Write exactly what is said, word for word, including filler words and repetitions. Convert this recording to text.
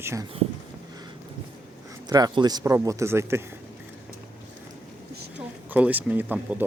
Звичайно. Треба колись спробувати зайти. Що? Колись мені там подобається.